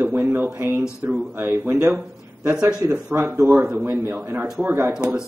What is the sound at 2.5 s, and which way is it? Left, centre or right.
Speech, centre.